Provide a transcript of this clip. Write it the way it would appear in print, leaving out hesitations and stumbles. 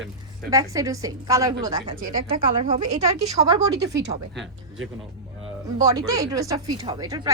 Back সাইডও same. কালারগুলো দেখাচ্ছি, এটা একটা কালার হবে। এটা আর কি সবার বডিতে ফিট হবে? হ্যাঁ, যে কোনো বডিতে এই ড্রেসটা ফিট হবে। এটার।